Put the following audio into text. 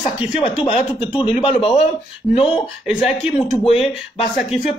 Sacrifier bato baza tout autour de lui, baloba: oh non, ezalaki mutu boye basacrifier.